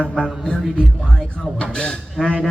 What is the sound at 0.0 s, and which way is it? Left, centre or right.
Music, left.